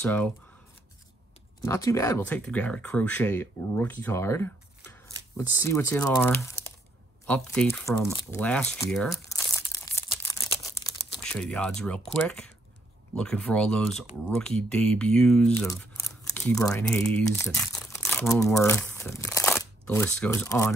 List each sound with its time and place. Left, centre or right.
0.0 s speech: centre
1.6 s speech: centre
7.2 s crumpling: centre
11.3 s speech: centre